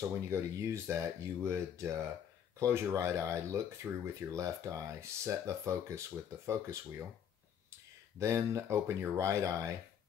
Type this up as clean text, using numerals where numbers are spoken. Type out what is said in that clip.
So when you go to use that, you would close your right eye, look through with your left eye, set the focus with the focus wheel, then open your right eye.